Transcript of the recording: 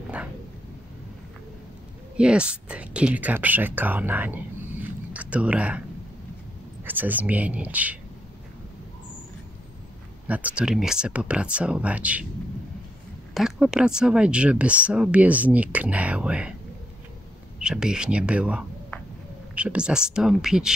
Jest kilka przekonań, które chcę zmienić, nad którymi chcę popracować. Tak popracować, żeby sobie zniknęły, żeby ich nie było, żeby zastąpić.